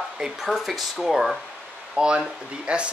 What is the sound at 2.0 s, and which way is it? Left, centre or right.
Speech, centre.